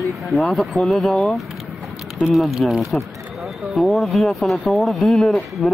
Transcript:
यहाँ से खोले जाओ फिर लग जाएगा। चल तोड़ दिया साला, तोड़ दी मेरे।